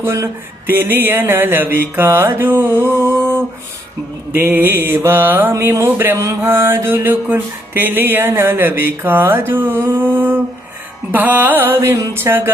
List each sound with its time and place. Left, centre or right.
0.0 s a sound: right
0.7 s mantra: right
4.4 s mantra: right